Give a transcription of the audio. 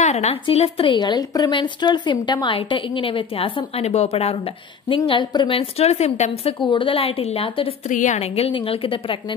കാരണം ചില സ്ത്രീകളിൽ പ്രിമെൻസ്ട്രൽ സിംറ്റം ആയിട്ട് ഇങ്ങനെ വ്യത്യാസം അനുഭവപ്പെടാറുണ്ട്. നിങ്ങൾ പ്രിമെൻസ്ട്രൽ സിംറ്റംസ് കൂടുതലായിട്ടില്ലാത്തൊരു സ്ത്രീയാണെങ്കിൽ നിങ്ങൾക്കിത് പ്രഗ്നൻസി